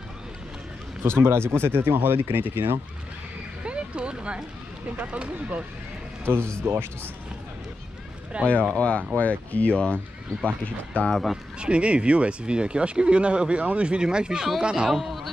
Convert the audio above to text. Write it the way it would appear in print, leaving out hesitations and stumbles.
Se fosse no Brasil, com certeza tem uma roda de crente aqui, né não? Tem de tudo, né? Tem pra todos os gostos. Todos os gostos. Olha, ó, olha aqui, ó. O parque que a gente tava. Acho que ninguém viu, velho, esse vídeo aqui. Eu acho que viu, né? Eu vi, é um dos vídeos mais vistos no canal. É um dos